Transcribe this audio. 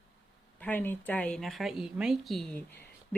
ภายในใจนะคะ อีกไม่กี่